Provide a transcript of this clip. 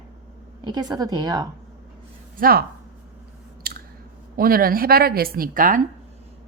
이렇게 써도 돼요. 그래서 오늘은 해바라기 했으니까.